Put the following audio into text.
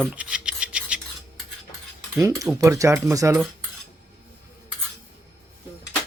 ઉપર ચાટ મસાલો.